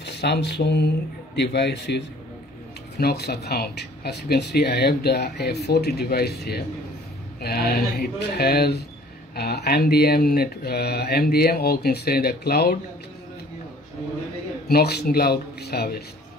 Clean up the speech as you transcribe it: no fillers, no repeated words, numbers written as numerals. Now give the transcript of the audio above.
Samsung devices Knox account. As you can see, I have the A40 device here, and it has MDM, or you can say the cloud, Knox Cloud service.